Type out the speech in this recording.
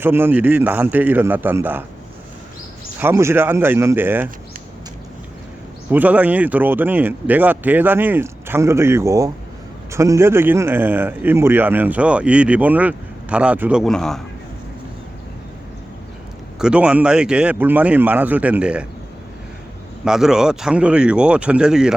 수 없는 일이 나한테 일어났단다. 사무실에 앉아 있는데 부사장이 들어오더니 내가 대단히 창조적이고 천재적인 인물이라면서 이 리본을 달아주더구나. 그동안 나에게 불만이 많았을 텐데 나더러 창조적이고 천재적이라.